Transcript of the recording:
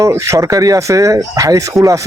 সরকারি আছে, high school আছে।